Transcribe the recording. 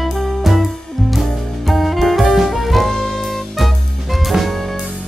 (no speech)